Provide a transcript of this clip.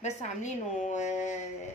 بس عاملينه.